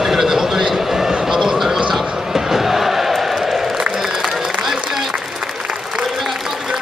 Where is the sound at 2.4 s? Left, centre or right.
Centre.